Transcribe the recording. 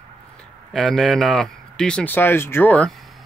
And then a decent sized drawer.